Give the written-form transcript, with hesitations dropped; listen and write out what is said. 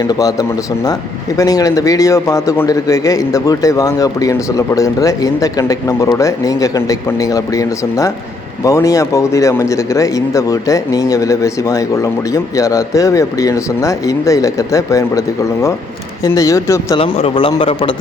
என்று பார்த்தோம்னு சொன்னால், இப்போ நீங்கள் இந்த வீடியோவை பார்த்து கொண்டிருக்க இந்த வீட்டை வாங்க அப்படின்னு சொல்லப்படுகின்ற இந்த கண்டெக்ட் நம்பரோட நீங்கள் கண்டெக்ட் பண்ணீங்க அப்படின்னு சொன்னால் வவுனியா பகுதியில் அமைஞ்சிருக்கிற இந்த வீட்டை நீங்கள் விலை பேசி வாங்கிக் கொள்ள முடியும். யாராவது தேவை அப்படின்னு சொன்னால் இந்த இலக்கத்தை பயன்படுத்தி கொள்ளுங்க. இந்த யூடியூப் தளம் ஒரு விளம்பரப்படுத்த.